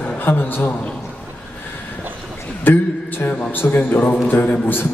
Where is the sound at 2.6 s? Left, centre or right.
Left.